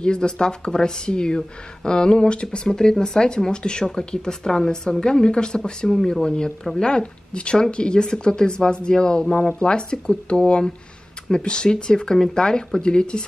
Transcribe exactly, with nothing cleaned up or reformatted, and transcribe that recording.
Есть доставка в Россию. Ну, можете посмотреть на сайте, может, еще в какие-то страны СНГ. Мне кажется, по всему миру они отправляют. Девчонки, если кто-то из вас делал маммопластику, то напишите в комментариях, поделитесь.